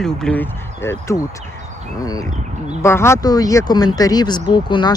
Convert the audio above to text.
Недолюблюють тут. Багато є коментарів з боку наших.